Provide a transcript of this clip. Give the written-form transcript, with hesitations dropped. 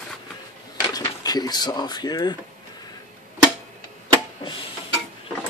Take the case off here.